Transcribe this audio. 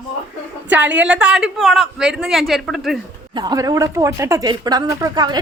ചളിയെല്ലാം താണ്ടി പോണം. വരുന്നു ഞാൻ ചെരുപ്പിട്ടിട്ട്. അവരെ കൂടെ പോട്ടെട്ടാ. ചെരുപ്പിടാൻ നിന്നപ്പോഴൊക്കെ അവരെ.